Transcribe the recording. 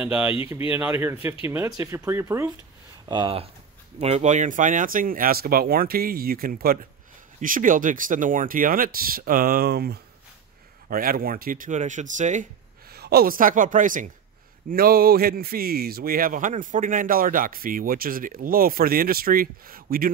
And you can be in and out of here in 15 minutes if you're pre-approved. While you're in financing, ask about warranty. You should be able to extend the warranty on it. Or add a warranty to it, I should say. Oh, let's talk about pricing. No hidden fees. We have a $149 doc fee, which is low for the industry. We do